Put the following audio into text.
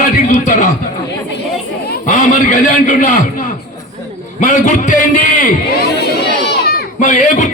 అటు ఇటు చూస్తారా? మరి గదే అంటున్నా. మన గుర్తేంది? మనం ఏ గుర్తు?